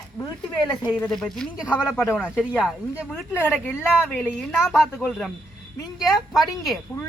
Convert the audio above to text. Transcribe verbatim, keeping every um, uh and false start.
வீட்டு வேலை செய்யறதை பத்தி நீங்க கவலைப்பட வேணாம், சரியா? இந்த வீட்டுல கிடக்க எல்லா வேலையும் நான் பார்த்துக்கொள்றேன். நீங்க படிங்க.